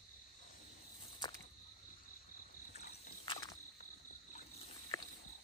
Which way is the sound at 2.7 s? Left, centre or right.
Left.